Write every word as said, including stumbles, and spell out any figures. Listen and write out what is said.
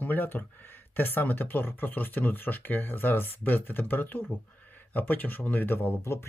Акумулятор, те саме тепло просто розтягнути трошки зараз, збити температуру, а потім, щоб воно віддавало. Було.